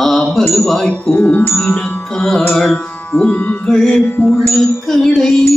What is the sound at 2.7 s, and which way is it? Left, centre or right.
Music, centre.